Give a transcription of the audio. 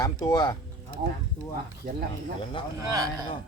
ามตัว เอาสามตัว เขียนแล้ว เขียนแล้ว เอาหน่อย